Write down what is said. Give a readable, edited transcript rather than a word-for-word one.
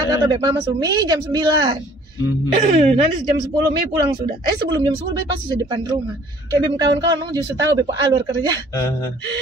Kaka atau be pung mama su, "Mi, jam 9." Nanti jam 10 Mi pulang sudah. Sebelum jam 10 be pasti su depan rumah. Kayak be pung kawan-kawan dong ju su tau be pung alur kerja.